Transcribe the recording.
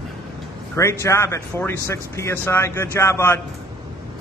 Great job at 46 PSI. Good job, bud.